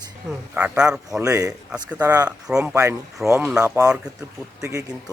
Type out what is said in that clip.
কাটার ফলে আজকে তারা ফর্ম পায়নি। ফর্ম না পাওয়ার ক্ষেত্রে প্রত্যেকেই কিন্তু।